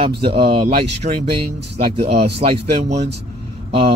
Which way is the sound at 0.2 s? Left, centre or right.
Right.